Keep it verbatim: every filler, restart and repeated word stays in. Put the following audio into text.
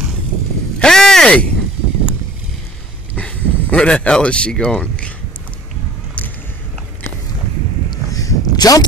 Hey! Where the hell is she going? Jump!